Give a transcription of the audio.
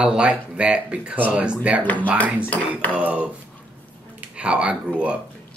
I like that because that reminds me of how I grew up.